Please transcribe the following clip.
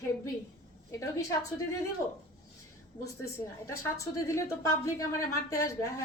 Heavy. এটাও কি 700-তে দিয়ে দিব? বুঝতেছি না। এটা 700-তে দিলে তো পাবলিক আমারে মারতে আসবে। হ্যাঁ।